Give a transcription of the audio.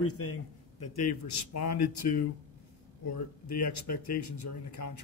Everything that they've responded to or the expectations are in the contract.